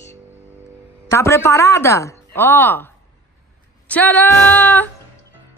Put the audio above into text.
Tá preparada? Ó. Tcharam!